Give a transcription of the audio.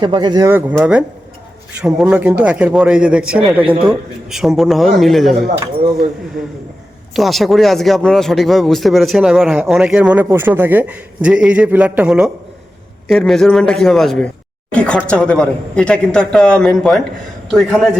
পাকে যেভাবে ঘোরাবেন সম্পূর্ণ কিন্তু একের পর এই যে দেখছেন এটা কিন্তু সম্পূর্ণভাবে মিলে যাবে। তো আশা করি আজকে আপনারা সঠিকভাবে বুঝতে পেরেছেন। এবার হ্যাঁ, অনেকের মনে প্রশ্ন থাকে যে এই যে পিলারটা হলো এর মেজারমেন্টটা কীভাবে আসবে, কি খরচা হতে পারে, এটা কিন্তু একটা মেন পয়েন্ট। তো এখানে।